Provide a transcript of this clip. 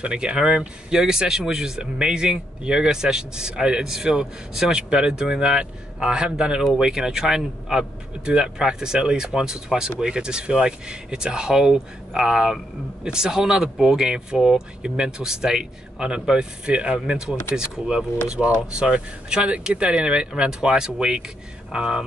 When I get home. Yoga session, which was amazing. The yoga sessions, I just feel so much better doing that. I haven't done it all week, and I try and do that practice at least once or twice a week. I just feel like it's a whole nother ball game for your mental state on a both mental and physical level as well. So I try to get that in around twice a week.